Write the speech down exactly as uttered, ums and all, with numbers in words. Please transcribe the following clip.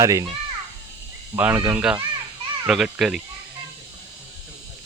મારીને બાણગંગા પ્રગટ કરી.